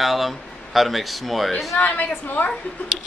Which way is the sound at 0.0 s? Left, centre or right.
Centre.